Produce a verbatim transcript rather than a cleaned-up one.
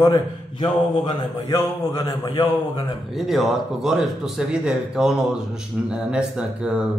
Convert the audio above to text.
Gore, ja ovoga nema, ja ovoga nema, ja ovoga nema. Vidi ovako, gore što se vide kao ono nestanak.